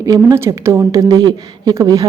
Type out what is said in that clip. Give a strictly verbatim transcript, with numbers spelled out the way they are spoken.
యమున చెప్తూ ఉంటుంది. ఇక విహారీ.